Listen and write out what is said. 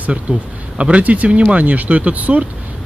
Сортов. Обратите внимание, что этот сорт